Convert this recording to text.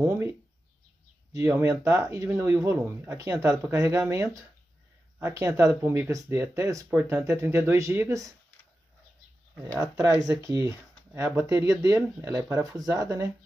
De aumentar e diminuir o volume. Aqui a entrada para carregamento. Aqui a entrada para o microSD, até suportando até 32 GB. Atrás aqui é a bateria dele, ela é parafusada, né?